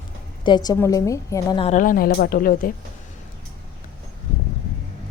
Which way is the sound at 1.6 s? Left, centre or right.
Left.